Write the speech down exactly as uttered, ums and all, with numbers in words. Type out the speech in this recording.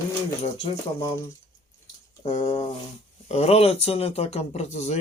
Innych rzeczy to mam e, rolę cyny taką precyzyjną.